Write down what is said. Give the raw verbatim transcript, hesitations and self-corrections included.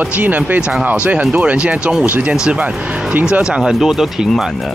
机能非常好，所以很多人现在中午时间吃饭，停车场很多都停满了。